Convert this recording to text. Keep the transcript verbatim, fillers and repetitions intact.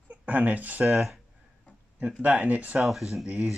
And it's uh, that in itself isn't the easiest.